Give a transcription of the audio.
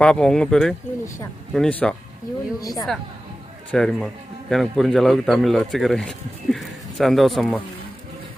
பாப்போம், உங்கள் பேர்? யூனிஷா. யுனிஷா. யூனிஷா. சரிம்மா, எனக்கு புரிஞ்ச அளவுக்கு தமிழில் வச்சுக்கிறேன். சந்தோஷம்மா.